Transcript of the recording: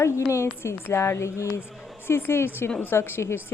Yine sizlerleyiz. Sizler için Uzak Şehir.